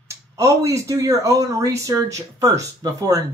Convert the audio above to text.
Always do your own research first before